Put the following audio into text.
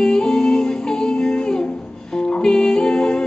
Near.